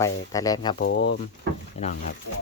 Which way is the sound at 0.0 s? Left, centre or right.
Centre.